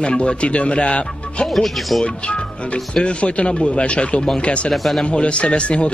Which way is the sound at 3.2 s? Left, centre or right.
Left.